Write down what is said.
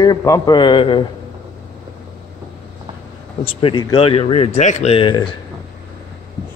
Rear bumper looks pretty good. Your rear deck lid.